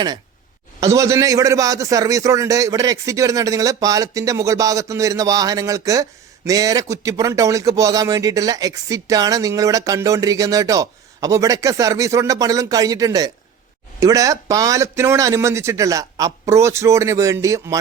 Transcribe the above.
അതുപോലെ തന്നെ ഇവിടെ ഒരു ഭാഗത്ത് സർവീസ് റോഡ് ഉണ്ട്. ഇവിടെ ഒരു എക്സിറ്റ് വരുന്നുണ്ട്. നിങ്ങൾ പാലത്തിന്റെ മുകൾ ഭാഗത്തു നിന്ന് വരുന്ന വാഹനങ്ങൾക്ക് നേരെ കുറ്റിപ്പുറം ടൗണിലേക്ക് പോകാൻ വേണ്ടിയിട്ടുള്ള എക്സിറ്റ് ആണ് നിങ്ങളിവിടെ കണ്ടുകൊണ്ടിരിക്കുന്നത് കേട്ടോ. അപ്പോൾ ഇവിടെയൊക്കെ സർവീസ് റോഡിന്റെ പണികളും കഴിഞ്ഞിട്ടുണ്ട്. ഇവിടെ പാലത്തിനോടനുബന്ധിച്ചിട്ടുള്ള അപ്രോച്ച് റോഡിന് വേണ്ടി